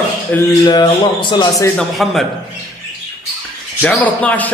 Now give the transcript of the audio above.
اللهم صل على سيدنا محمد، بعمر 12.